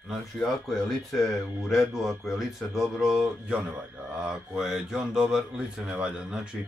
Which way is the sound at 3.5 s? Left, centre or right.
Centre.